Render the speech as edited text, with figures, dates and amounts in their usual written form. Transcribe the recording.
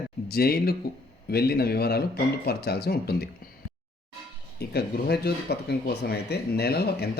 జైలుకు వెళ్ళిన వివరాలు పొందుపరచాల్సి ఉంటుంది. ఇక గృహజ్యోతి పథకం కోసం అయితే నెలలో ఎంత